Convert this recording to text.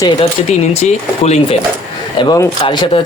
এটা হচ্ছে 3 ইঞ্চি cooling fan এবং তার সাথে।